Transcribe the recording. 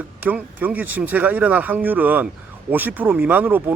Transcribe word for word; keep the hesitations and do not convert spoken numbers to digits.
경, 경기 침체가 일어날 확률은 오십 퍼센트 미만으로 보는.